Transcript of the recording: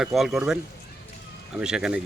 Call করবেন, আমি সেখানে।